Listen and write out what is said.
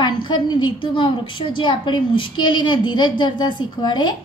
પાનખરની ઋતુમાં વૃક્ષો જે આપણી મુશ્કેલીને ધીરજ ધરતા શીખવાડે.